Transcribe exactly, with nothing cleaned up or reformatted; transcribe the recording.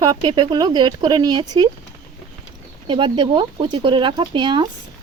সব পেঁপেগুলো গ্রেট করে নিয়েছি। এবার দেব কুচি করে রাখা পেঁয়াজ।